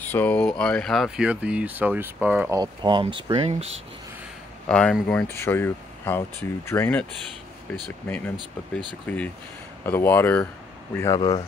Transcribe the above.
So I have here the SaluSpa All Palm Springs. I'm going to show you how to drain it, basic maintenance, but basically the water, we have a